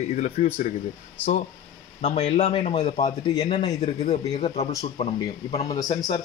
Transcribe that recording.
இதில் ஃபியூஸ் இருக்குது. ஸோ நம்ம எல்லாமே நம்ம இதை பார்த்துட்டு என்னென்ன இது இருக்குது அப்படிங்கிறத ட்ரபிள் ஷூட் பண்ண முடியும். இப்போ நம்ம இந்த சென்சார்.